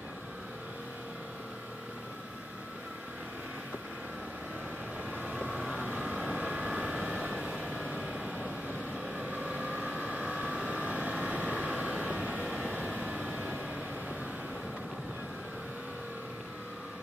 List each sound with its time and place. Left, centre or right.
5.5 s vehicle: centre
8.4 s vehicle: right